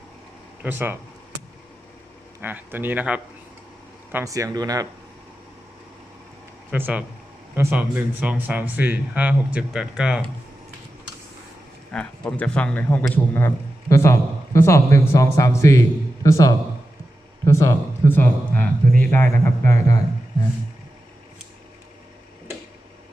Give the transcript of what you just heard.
ทดสอบ อ่ะตัวนี้นะครับ ฟังเสียงดูนะครับ ทดสอบ ทดสอบหนึ่งสองสามสี่ห้าหกเจ็ดแปดเก้าอ่ะ ผมจะฟังในห้องประชุมนะครับ ทดสอบ ทดสอบหนึ่งสองสามสี่ทดสอบ ทดสอบ ทดสอบ ตัวนี้ได้นะครับ ได้ได้นะ